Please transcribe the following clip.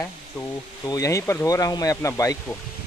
तो यहीं पर धो रहा हूँ मैं अपना बाइक को।